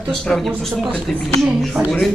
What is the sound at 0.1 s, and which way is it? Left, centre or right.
Speech, centre.